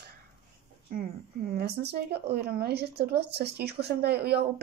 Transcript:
Já jsem si teďka uvědomil, že tohle cestičku jsem tady udělal úplně.